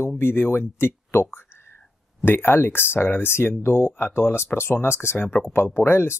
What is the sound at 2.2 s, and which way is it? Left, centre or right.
Speech, left.